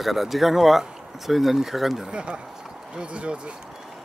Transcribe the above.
だから時間はそれなりにかかるんじゃない。上手上手。